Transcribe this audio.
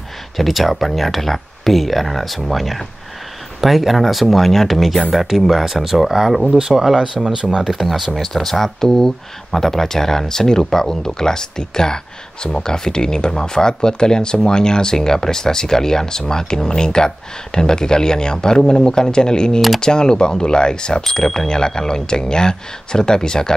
Jadi jawabannya adalah B, anak-anak semuanya. Baik anak-anak semuanya, demikian tadi pembahasan soal untuk soal asesmen sumatif tengah semester 1 mata pelajaran seni rupa untuk kelas 3. Semoga video ini bermanfaat buat kalian semuanya sehingga prestasi kalian semakin meningkat. Dan bagi kalian yang baru menemukan channel ini, jangan lupa untuk like, subscribe, dan nyalakan loncengnya, serta bisa